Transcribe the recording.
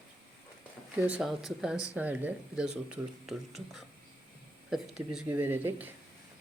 Göz altı penslerle biraz oturtturduk. Hafif de büzgü vererek.